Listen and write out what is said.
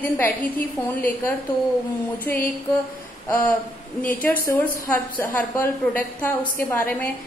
दिन बैठी थी फ़ोन लेकर तो मुझे एक nature source herbal product था, उसके बारे में।